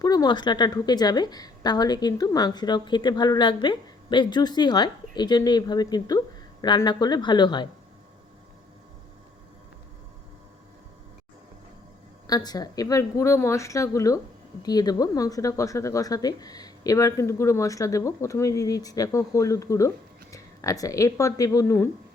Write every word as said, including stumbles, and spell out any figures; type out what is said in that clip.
পুরো মশলাটা ঢুকে যাবে, তাহলে কিন্তু মাংসটাও খেতে ভালো লাগবে, বেশ জুসি হয়। এই জন্য এইভাবে কিন্তু রান্না করলে ভালো হয়। আচ্ছা, এবার গুঁড়ো মশলাগুলো দিয়ে দেবো মাংসটা কষাতে কষাতে। এবার কিন্তু গুঁড়ো মশলা দেবো। প্রথমে দিয়ে দিচ্ছি দেখো হলুদ গুঁড়ো। আচ্ছা, এরপর দেবো নুন।